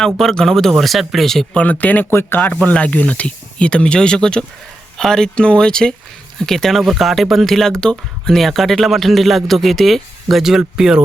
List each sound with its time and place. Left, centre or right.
0.2 s speech: centre
1.5 s speech: centre